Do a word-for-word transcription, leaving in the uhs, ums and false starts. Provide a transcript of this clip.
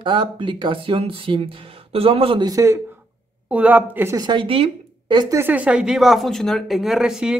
Aplicación SIM. Nos vamos donde dice U D A P S S I D. Este S S I D va a funcionar en R cien.